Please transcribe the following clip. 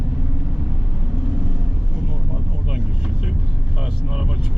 O normalde oradan girecekti. Karşısında araba çıkıyor.